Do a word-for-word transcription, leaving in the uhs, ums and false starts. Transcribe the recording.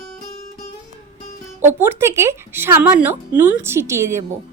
ওপর থেকে সামান্য নুন ছিটিয়ে দেব।